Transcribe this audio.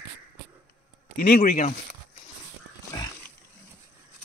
ഇനിയും കുഴിക്കണം.